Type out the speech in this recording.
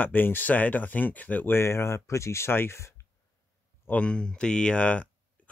That being said, I think that we're pretty safe on the